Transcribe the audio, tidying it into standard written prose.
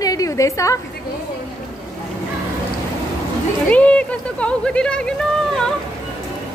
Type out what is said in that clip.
Ready हुँदैछ। कस्तो कौकुती लाग्यो न।